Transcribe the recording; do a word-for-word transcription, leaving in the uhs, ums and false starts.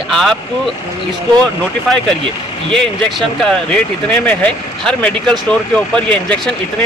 आप इसको नोटिफाई करिए, ये इंजेक्शन का रेट इतने में है, हर मेडिकल स्टोर के ऊपर ये इंजेक्शन इतने।